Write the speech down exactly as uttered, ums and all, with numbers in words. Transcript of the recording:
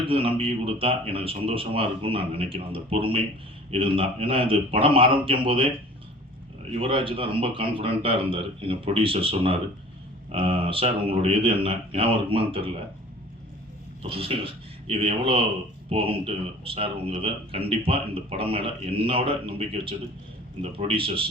நம்பிக்கை கொடுத்தா எனக்கு சந்தோஷமாக இருக்கும்னு நான் நினைக்கிறேன். அந்த பொறுமை இருந்தால். ஏன்னா இது படம் ஆரம்பிக்கும் போதே யுவராஜ் தான் ரொம்ப கான்ஃபிடெண்ட்டாக இருந்தார். எங்கள் ப்ரொடியூசர் சொன்னார், சார் உங்களுடைய இது என்ன ஞாபகம் இருக்குமான்னு தெரில, இது எவ்வளோ போகும்ட்டு. சார் உங்கள் இதை கண்டிப்பாக இந்த படம் மேலே என்னோட நம்பிக்கை வச்சது இந்த ப்ரொடியூசர்ஸ்.